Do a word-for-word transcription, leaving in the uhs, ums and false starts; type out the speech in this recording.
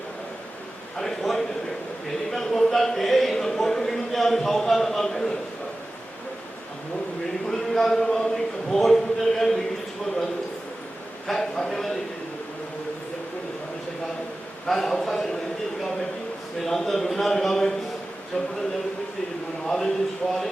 అరే కోర్టు ఎన్నికలు కొట్లాడితే ఇంత కోర్టు మిగిలితే అవి సౌకాలు అనుకున్నారు. మిగులు కాదు బాబు, ఇంకా పోగొట్టుకుంటారు కానీ మిగిలించుకోరు. కానీ whatever it is, మనం చెప్పుకునే సమస్య కాదు. కానీ అవకాశం అందింది కాబట్టి, మీరు అందరు ఉన్నారు కాబట్టి చెప్పడం జరుగుతుంది. మనం ఆలోచించుకోవాలి.